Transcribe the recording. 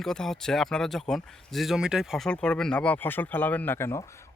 কথা হচ্ছে, আপনারা যখন যে জমিটাই ফসল করবেন না বা ফসল ফেলাবেন না কেন,